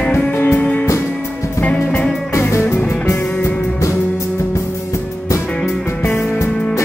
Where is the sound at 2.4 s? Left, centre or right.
Left.